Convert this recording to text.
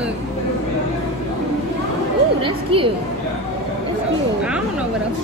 Ooh, that's cute. That's cute. I don't know what else.